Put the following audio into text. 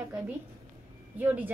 का भी यो डिजाइन।